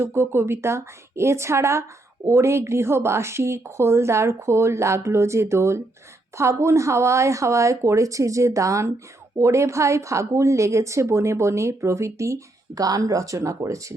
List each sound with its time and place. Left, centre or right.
0.0 s speech: right